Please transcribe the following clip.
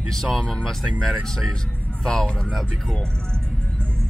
You saw him on Mustang Medic, so you followed him. That would be cool.